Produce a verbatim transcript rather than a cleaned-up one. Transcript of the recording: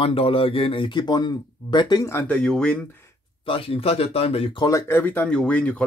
One dollar again, and you keep on betting until you win such in such a time that you collect every time you win, you collect.